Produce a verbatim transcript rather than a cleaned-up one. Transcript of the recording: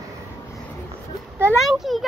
The lanky.